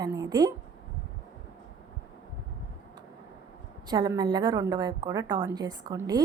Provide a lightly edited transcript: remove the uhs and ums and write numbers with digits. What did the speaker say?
అనేది చాలా మెల్లగా రెండు వైపు కూడా టర్న్ చేసుకోండి.